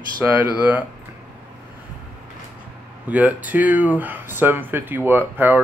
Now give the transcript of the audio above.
Each side of that. We got two 750 watt power